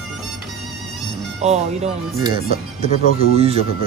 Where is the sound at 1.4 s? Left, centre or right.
Centre.